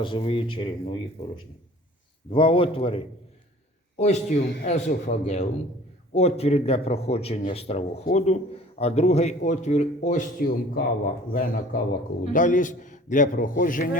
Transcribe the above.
Тазової черевної порожнини. Два отвори. Ostium esophageum, отвір для проходження стравоходу, а другий отвір ostium cava, vena cava caudalis для проходження.